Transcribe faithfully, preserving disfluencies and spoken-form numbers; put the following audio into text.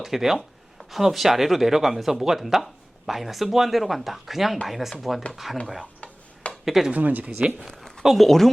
어떻게 돼요? 한없이 아래로 내려가면서 뭐가 된다? 마이너스 무한대로 간다. 그냥 마이너스 무한대로 가는 거예요. 여기까지 무슨 말인지 되지? 어, 뭐 어려운.